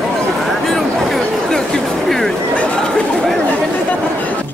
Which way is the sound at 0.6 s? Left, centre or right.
Centre.